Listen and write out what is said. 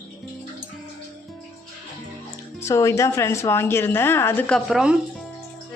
So இதுதான் friends வாங்கியிருந்தேன். அதுக்கப்புறம்.